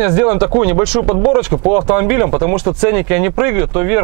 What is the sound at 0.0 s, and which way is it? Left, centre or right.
Speech, centre.